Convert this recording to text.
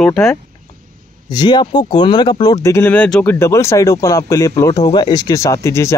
Plot है। ये आपको कॉर्नर का प्लॉट देखने मिला जो कि double side open आपके लिए प्लॉट होगा। इसके साथ ही जैसे।